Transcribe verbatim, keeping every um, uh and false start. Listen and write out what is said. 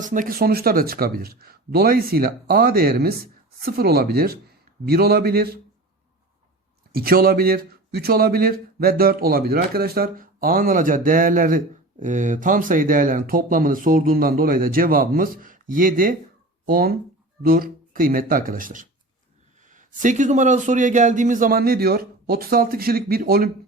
Arasındaki sonuçlar da çıkabilir. Dolayısıyla A değerimiz sıfır olabilir, bir olabilir, iki olabilir, üç olabilir ve dört olabilir arkadaşlar. A'nın alacağı değerleri, e, tam sayı değerlerinin toplamını sorduğundan dolayı da cevabımız yedi, ondur kıymetli arkadaşlar. sekiz numaralı soruya geldiğimiz zaman ne diyor? otuz altı kişilik bir olimp